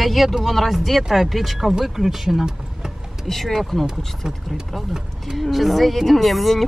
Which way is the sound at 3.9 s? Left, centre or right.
Centre.